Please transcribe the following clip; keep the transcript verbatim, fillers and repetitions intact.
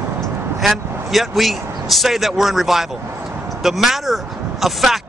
And yet we say that we're in revival. The matter of fact